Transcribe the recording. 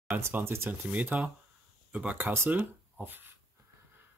23 cm über Kassel auf.